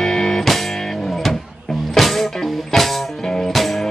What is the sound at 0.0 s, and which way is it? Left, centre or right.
Music, centre.